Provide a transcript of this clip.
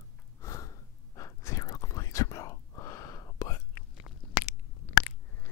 Zero complaints from y'all. But.